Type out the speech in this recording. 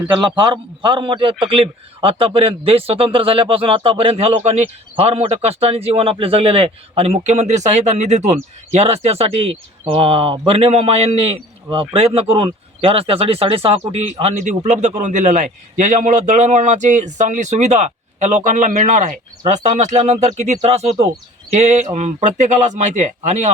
त्यांना फार फार मोठे तकलीफ आत्तापर्यंत, देश स्वतंत्र झाल्यापासून आत्तापर्यंत ह्या लोकांनी फार मोठं कष्टाने जीवन आपले जगलेलं आहे. आणि मुख्यमंत्री सहायता निधीतून या रस्त्यासाठी भरणे मामा यांनी प्रयत्न करून या रस्त्यासाठी 6.5 कोटी हा निधी उपलब्ध करून दिलेला आहे, ज्याच्यामुळं दळणवळणाची चांगली सुविधा या लोकांना मिळणार आहे. रस्ता नसल्यानंतर किती त्रास होतो हे प्रत्येकालाच माहिती आहे आणि.